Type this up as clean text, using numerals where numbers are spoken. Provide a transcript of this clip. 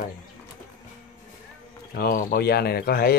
Ồ, bao da này là có thể.